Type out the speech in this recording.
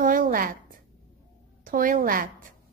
Toilet, toilet.